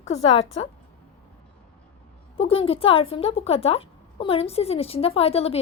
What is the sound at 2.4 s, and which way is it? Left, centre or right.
A woman's voice, left.